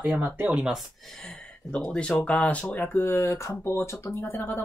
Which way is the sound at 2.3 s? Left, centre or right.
Centre.